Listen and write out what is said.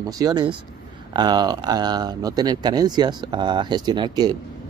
Emociones, a no tener carencias, a gestionar que